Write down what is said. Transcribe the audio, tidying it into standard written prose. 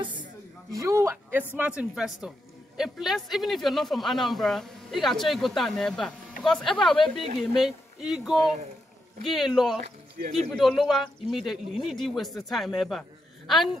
You a smart investor, a place, even if you're not from Anambra, ị ga-achọ igote na ebe a, because ebe a wee ebe ị ga-eme igo gị lụọ, ibido lụwa immediately. You need to waste the time ebe a and.